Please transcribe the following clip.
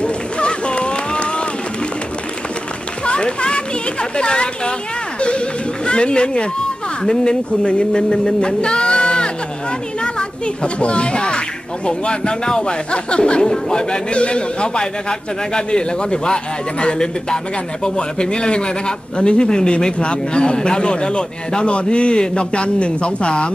ชอบท่านี้กับ เต้นน่ารักนะ เน้นๆไง เน้นๆคุณอย่างนี้เน้นๆเน้นๆเน้น น่ากับท่านี้น่ารักดี ครับผม เลยอะ ของผมก็เน่าๆไป ปล่อยไปเน้นๆของเขาไปนะครับ ฉะนั้นก็นี่แล้วก็ถือว่ายังไงอย่าลืมติดตามแล้วกันไหนโปรโมทเพลงนี้อะไรเพลงอะไรนะครับ อันนี้ชื่อเพลงดีไหมครับ ดาวน์โหลดดาวน์โหลดยังไง ดาวน์โหลดที่ดอกจัน123